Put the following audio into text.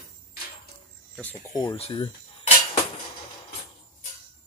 Got some cords here.